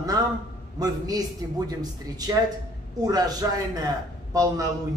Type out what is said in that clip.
Нам мы вместе будем встречать урожайное полнолуние.